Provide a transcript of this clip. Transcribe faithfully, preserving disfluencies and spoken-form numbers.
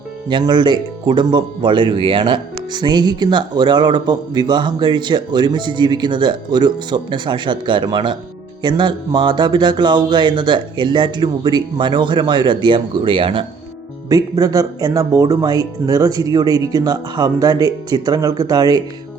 ഞങ്ങളുടെ കുടുംബം വളരുകയാണ്. സ്നേഹിക്കുന്ന ഒരാളോടൊപ്പം വിവാഹം കഴിച്ച് ഒരുമിച്ച് ജീവിക്കുന്നത് ഒരു സ്വപ്ന സാക്ഷാത്കാരമാണ്. എന്നാൽ മാതാപിതാക്കളാവുക എന്നത് എല്ലാറ്റിലുമുപരി മനോഹരമായൊരു അധ്യായം കൂടിയാണ്. ബിഗ് ബ്രദർ എന്ന ബോർഡുമായി നിറചിരിയോടെ ഇരിക്കുന്ന ഹംദാന്റെ ചിത്രങ്ങൾക്ക് താഴെ.